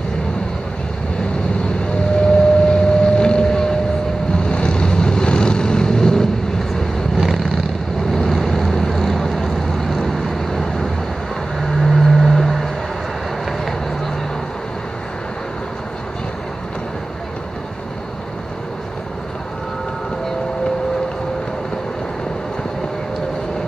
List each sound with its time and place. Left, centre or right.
2.1 s boat: left
4.3 s vehicle: left
7.2 s vehicle: centre